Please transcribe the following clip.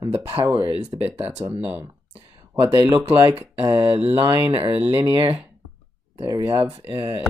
And the power is the bit that's unknown. What they look like, a line or a linear. There we have a